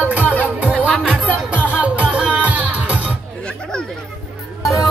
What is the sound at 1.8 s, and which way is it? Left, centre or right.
Music, centre.